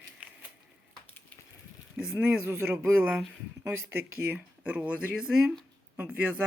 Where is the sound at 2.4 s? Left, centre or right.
Right.